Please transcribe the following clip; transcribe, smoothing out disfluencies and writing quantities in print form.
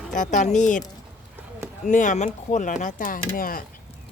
จ้าตอนนี้ เนื้อมันข้นแล้วนะจ้าเนื้อ